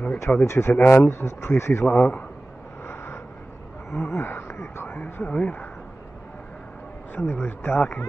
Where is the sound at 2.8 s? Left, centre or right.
Left.